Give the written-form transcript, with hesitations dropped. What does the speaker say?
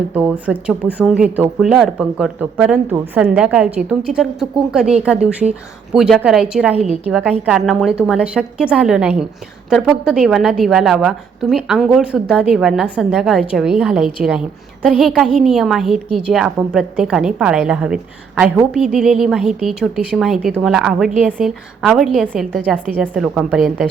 घालतो, स्वच्छ पुसून घेतो, फुलं अर्पण करतो. परंतु संध्याकाळची तुमची जर चुकून कधी एका दिवशी पूजा करायची राहिली किंवा काही कारणामुळे तुम्हाला शक्य झालं नाही, तर फक्त देवांना दिवा लावा. तुम्ही आंघोळसुद्धा देवांना संध्याकाळच्या वेळी घालायची नाही. तर हे काही नियम आहेत की जे आपण प्रत्येकाने पाळायला हवेत. I hope ही दिलेली माहिती, छोटीशी माहिती तुम्हाला आवडली असेल. आवडली असेल तर जास्तीत जास्त लोकांपर्यंत.